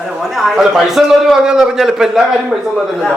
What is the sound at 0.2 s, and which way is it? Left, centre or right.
A man's voice, centre.